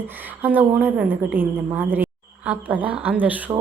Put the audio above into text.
அந்த ஓனர் இருந்துக்கிட்டு இந்த மாதிரி அப்போ தான் அந்த ஷோ.